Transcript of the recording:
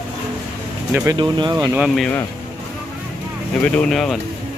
เดี๋ยวไปดูเนื้อก่อนว่ามีไหม เดี๋ยวไปดูเนื้อก่อน